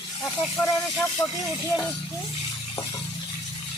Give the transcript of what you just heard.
এক এক করে আমি সব কপি উঠিয়ে নিচ্ছি।